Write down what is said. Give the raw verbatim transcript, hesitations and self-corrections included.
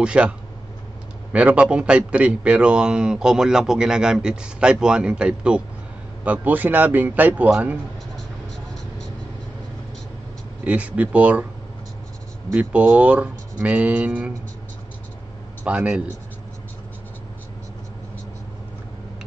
Siya. Meron pa pong type three, pero ang common lang po ginagamit is type one and type two. Pag po sinabing type one is before, before main panel.